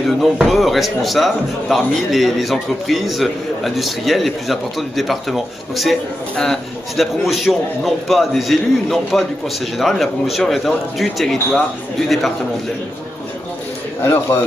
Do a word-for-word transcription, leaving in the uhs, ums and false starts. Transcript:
De nombreux responsables parmi les, les entreprises industrielles les plus importantes du département. Donc c'est de la promotion non pas des élus, non pas du Conseil général, mais la promotion du territoire du département de l'Aisne. Alors, euh,